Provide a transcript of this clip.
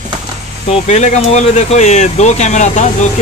तो पहले का मोबाइल में देखो ये दो कैमरा था, जो कि।